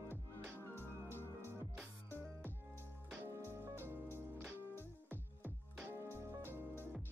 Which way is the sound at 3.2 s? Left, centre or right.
Right.